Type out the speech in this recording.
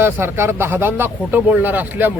सरकार दहादांदा खोटं बोलणार असल्यामुळे.